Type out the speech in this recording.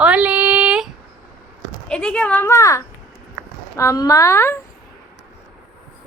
অলি, এদিকে মামা, মাম্মা।